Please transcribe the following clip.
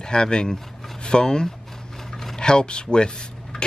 Having foam helps with